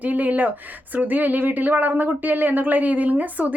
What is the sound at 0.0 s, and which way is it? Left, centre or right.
Speech, right.